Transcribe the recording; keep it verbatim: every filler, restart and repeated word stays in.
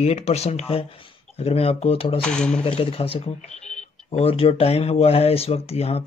Eight percent है, अगर मैं आपको थोड़ा सा जूम इन करके दिखा सकूं। और जो टाइम हुआ है इस वक्त यहाँ।